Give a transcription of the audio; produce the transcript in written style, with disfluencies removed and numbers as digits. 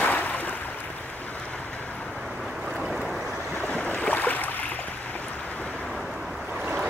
(no speech)